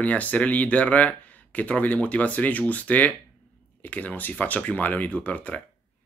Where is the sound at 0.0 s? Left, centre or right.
Left.